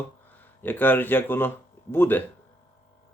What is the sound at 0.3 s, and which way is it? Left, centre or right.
Speech, centre.